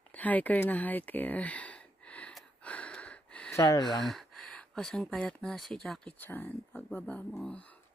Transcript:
Hiker na hiker. Sana lang. Kasang payat na si Jackie Chan pagbaba mo.